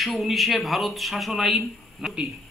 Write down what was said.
1919-এর ভারত শাসন আইন।